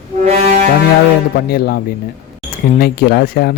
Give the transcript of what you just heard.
தனியாகவே வந்து பண்ணிடலாம் அப்படின்னு. இன்றைக்கி ராசியான.